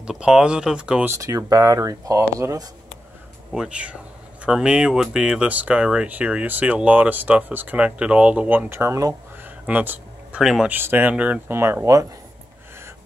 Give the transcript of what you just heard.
The positive goes to your battery positive, which for me would be this guy right here. You see a lot of stuff is connected all to one terminal, and that's pretty much standard no matter what.